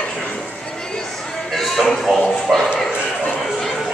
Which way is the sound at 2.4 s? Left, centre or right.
Centre.